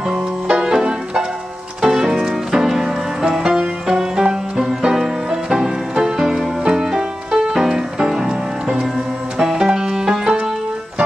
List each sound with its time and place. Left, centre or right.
0.1 s music: centre